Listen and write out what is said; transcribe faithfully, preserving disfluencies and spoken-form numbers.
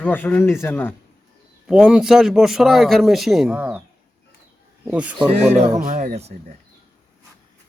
বছরের নিচে না। পঞ্চাশ বছর আগেকার মেশিন। হ্যাঁ। ও সর্বনাশ। রকম হয়ে গেছে এটা।